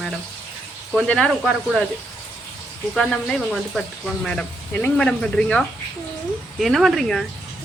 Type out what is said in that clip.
Madam. கொஞ்ச நேரம் உட்காரக்கூடாது, உட்கார்ந்தோம்னா இவங்க வந்து படுத்துக்குவாங்க மேடம். என்னங்க மேடம் பண்ணுறீங்க? என்ன பண்ணுறீங்க?